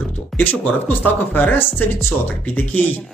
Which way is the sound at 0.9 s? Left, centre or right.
Left.